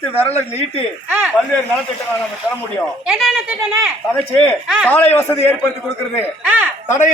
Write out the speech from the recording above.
விரலை நீட்டி பல்வேறு நலத்திட்டங்களை நம்ம தர முடியும். என்னென்ன திட்டம்ண்ணே? தங்கச்சி, சாலை வசதி ஏற்படுத்தி கொடுக்கிறது, தடை.